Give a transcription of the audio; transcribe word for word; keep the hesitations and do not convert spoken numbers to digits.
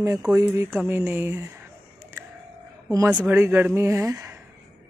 में कोई भी कमी नहीं है। उमस भरी गर्मी है।